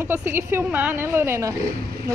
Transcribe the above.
Não consegui filmar, né, Lorena? No